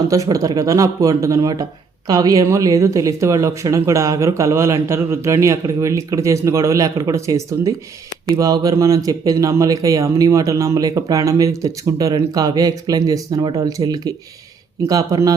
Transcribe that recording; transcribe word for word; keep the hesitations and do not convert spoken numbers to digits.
సంతోషపడతారు కదా అని అప్పు అంటుందన్నమాట. కావ్య ఏమో లేదు, తెలిస్తే వాళ్ళు ఒక క్షణం కూడా ఆగరు, కలవాలంటారు. రుద్రాణి అక్కడికి వెళ్ళి ఇక్కడ చేసిన గొడవలు అక్కడ కూడా చేస్తుంది. మీ బావగారు మనం చెప్పేది నమ్మలేక, యామిని మాటలు నమ్మలేక ప్రాణం మీదకి తెచ్చుకుంటారని కావ్య ఎక్స్ప్లెయిన్ చేస్తుంది అనమాట వాళ్ళ చెల్లికి. ఇంకా అపర్ణ.